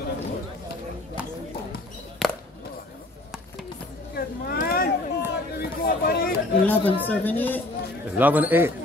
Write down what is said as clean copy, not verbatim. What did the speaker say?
Good man. Here we go, buddy. 11 serving 8. 11-8.